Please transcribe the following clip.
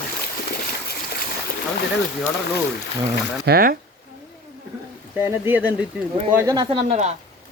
আমি যেটা কইছি অর্ডার লই। হ্যাঁ। এনে দিয়ে দেন দুই তিন। কয়জন আছেন আপনারা?